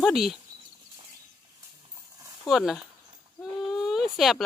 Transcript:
พอดี พูดน่ะ อื้อแซ่บ